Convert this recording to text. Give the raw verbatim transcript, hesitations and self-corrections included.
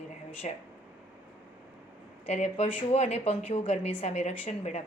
રહ્યો છે, ત્યારે પશુઓ અને પંખીઓ ગરમી સામે રક્ષણ મેળવવા.